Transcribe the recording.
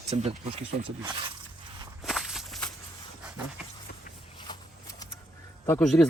Це буде трошки сонце більше. Да? Також різали.